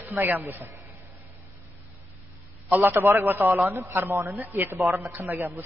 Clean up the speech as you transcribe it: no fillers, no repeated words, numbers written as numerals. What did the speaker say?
Qilmagan bo'lsa, Alloh taborak va taoloning farmonini e'tiborini qilmagan bo'lsa.